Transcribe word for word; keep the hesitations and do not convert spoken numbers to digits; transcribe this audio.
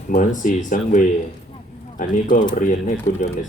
เหมือนสี่สังเวช อันนี้ก็เรียนให้คุณโยมได้